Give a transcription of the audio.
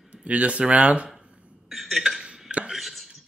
You're just around? Yeah.